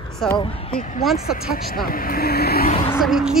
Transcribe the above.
So he wants to touch them. So he keeps